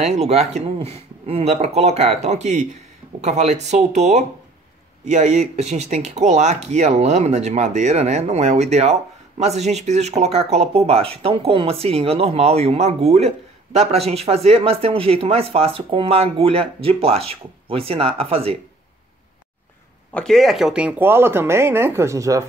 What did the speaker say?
Em lugar que não dá para colocar. Então aqui o cavalete soltou e aí a gente tem que colar aqui a lâmina de madeira, né? Não é o ideal, mas a gente precisa de colocar a cola por baixo. Então com uma seringa normal e uma agulha dá pra gente fazer, mas tem um jeito mais fácil com uma agulha de plástico. Vou ensinar a fazer. Ok, aqui eu tenho cola também, né? Que a gente já